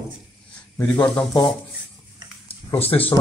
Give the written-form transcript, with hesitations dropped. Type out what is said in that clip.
Mi ricorda un po' lo stesso.